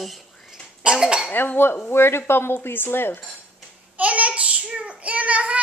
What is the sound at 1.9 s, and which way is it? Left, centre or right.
Speech, left.